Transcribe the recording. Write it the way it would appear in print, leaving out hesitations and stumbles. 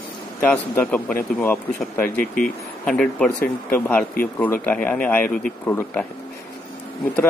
त्यासुद्धा कंपन्या तुम्ही वापरू शकता, जे की 100% भारतीय प्रोडक्ट आहे आणि आयुर्वेदिक प्रोडक्ट आहे. मित्र.